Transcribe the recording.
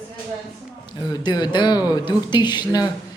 До 2000.